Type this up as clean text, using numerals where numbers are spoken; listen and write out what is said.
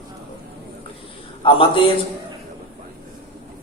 আমাদের।